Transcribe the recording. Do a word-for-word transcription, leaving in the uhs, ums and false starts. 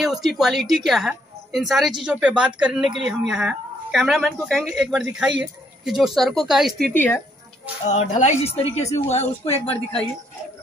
उसकी क्वालिटी क्या है, इन सारी चीज़ों पे बात करने के लिए हम यहाँ हैं। कैमरामैन को कहेंगे एक बार दिखाइए कि जो सड़कों का स्थिति है, ढलाई जिस तरीके से हुआ है उसको एक बार दिखाइए।